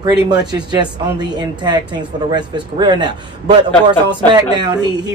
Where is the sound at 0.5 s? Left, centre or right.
Centre.